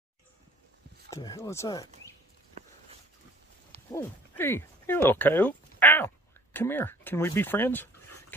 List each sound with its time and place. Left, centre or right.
1.1 s speech: centre
2.6 s a sound: centre
3.9 s speech: centre